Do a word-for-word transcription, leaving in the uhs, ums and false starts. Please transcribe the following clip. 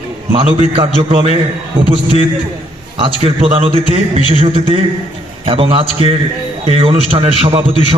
মানবিক কার্যক্রমে উপস্থিত আজকের প্রধান অতিথি, বিশেষ অতিথি এবং আজকের এই অনুষ্ঠানের সভাপতি।